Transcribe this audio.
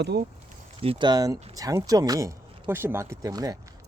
일단 장점이 훨씬 많기 때문에.